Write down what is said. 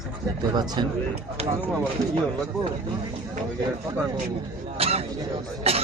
দেখতে পাচ্ছেন।